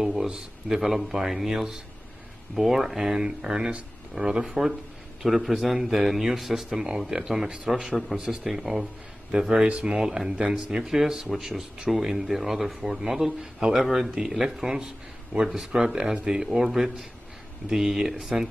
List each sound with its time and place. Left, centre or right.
0.0 s speech: centre
4.5 s a man's voice: centre
7.8 s speech: centre
9.3 s a man's voice: centre
9.9 s speech: centre